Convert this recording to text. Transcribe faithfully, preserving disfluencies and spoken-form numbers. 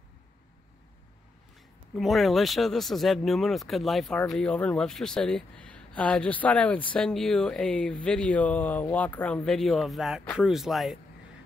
Good morning, Alicia. This is Ed Newman with Good Life R V over in Webster City. I uh, just thought I would send you a video, a walk around video of that cruise light.